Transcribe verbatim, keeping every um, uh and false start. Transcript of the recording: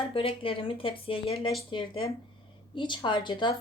Böreklerimi tepsiye yerleştirdim. İç harcı da